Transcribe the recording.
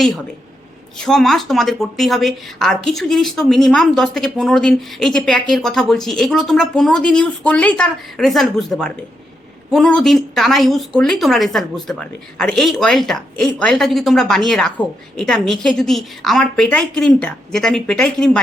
হবে। 6 মাস তোমাদের করতেই হবে। আর কিছু জিনিস তো মিনিমাম 10 থেকে 15 দিন, এই যে প্যাকের কথা বলছি, এগুলো তোমরা 15 দিন ইউজ করলেই তার রেজাল্ট বুঝতে পারবে। 15 দিন টানা ইউজ করলেই তোমরা রেজাল্ট বুঝতে পারবে। আর এই অয়েলটা যদি তোমরা বানিয়ে রাখো, এটা মেখে যদি আমার পেটাই ক্রিমটা, যেটা আমি পেটাই ক্রিম।